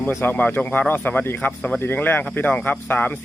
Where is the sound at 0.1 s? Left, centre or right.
Left.